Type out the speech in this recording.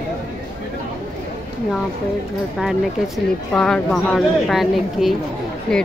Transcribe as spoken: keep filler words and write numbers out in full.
यहाँ पे घर पहनने के स्लीपर, बाहर पहनने की।